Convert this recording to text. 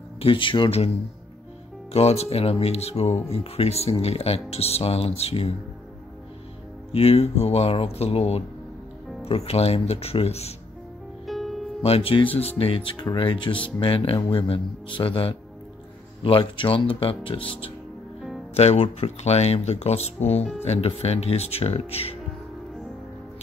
Dear children, God's enemies will increasingly act to silence you. You who are of the Lord, proclaim the truth. My Jesus needs courageous men and women so that, like John the Baptist, they would proclaim the gospel and defend his church.